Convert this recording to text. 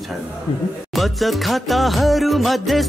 छैन। बचत खाताहरू मध्ये।